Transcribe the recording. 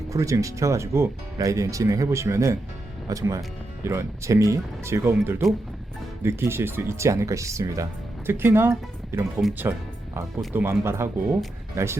Cruising 시켜가지고 라이딩 진행해 보시면은 정말 이런 재미, 즐거움들도 느끼실 수 있지 않을까 싶습니다. 특히나 이런 봄철, 꽃도 만발하고 날씨.